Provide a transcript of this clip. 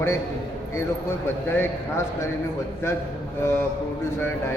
પડે. એ લોકોએ બધાએ, ખાસ કરીને બધા જ પ્રોડ્યુસર.